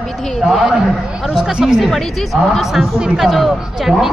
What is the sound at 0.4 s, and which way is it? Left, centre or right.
Speech, centre.